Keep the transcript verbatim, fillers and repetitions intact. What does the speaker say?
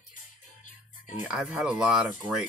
And I've had a lot of great